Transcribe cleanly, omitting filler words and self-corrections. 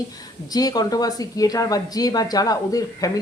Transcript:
যে controversy creator বা যে বা যারা ওদের ফ্যামিলি।